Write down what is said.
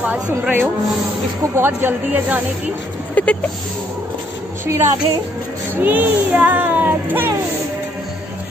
आवाज सुन रहे हो, इसको बहुत जल्दी है जाने की। श्री राधे। श्री राधे।